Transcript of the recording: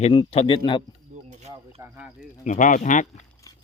เห็นช็อตเด็ดนะครับ ดวงมะพร้าวไปต่างหากที่ มะพร้าวหัก